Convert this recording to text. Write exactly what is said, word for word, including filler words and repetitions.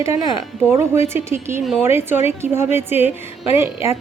এটা না বড় হয়েছে ঠিকই, নড়ে চড়ে কীভাবে যে মানে।